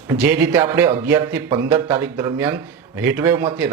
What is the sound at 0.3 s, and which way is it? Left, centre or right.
Speech, centre.